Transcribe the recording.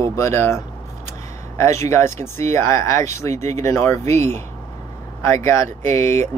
But as you guys can see, I actually did get an RV. I got a